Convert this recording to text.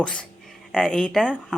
এইটা।